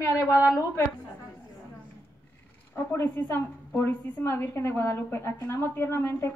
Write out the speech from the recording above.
De Guadalupe. Oh Purísima Virgen de Guadalupe, a quien amo tiernamente.